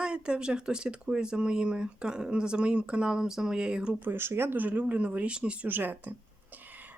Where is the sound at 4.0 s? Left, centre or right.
Right; by 5.7 s centre.